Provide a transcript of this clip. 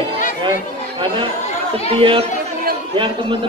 Ya, karena setiap yang teman-teman.